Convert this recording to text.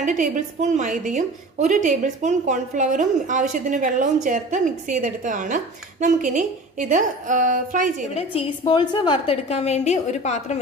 2 table spoon മൈദയും 1 table spoon കോൺഫ്ലവറും ആവശ്യത്തിന് വെള്ളവും ചേർത്ത് മിക്സ് ചെയ്തെടുത്തതാണ്. നമുക്കിനി ഇത് ഫ്രൈ ചെയ്ത് ചീസ് ബോൾസ് വറുത്തെടുക്കാൻ വേണ്ടി ഒരു പാത്രം.